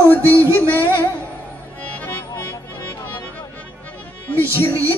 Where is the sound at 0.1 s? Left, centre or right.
Left.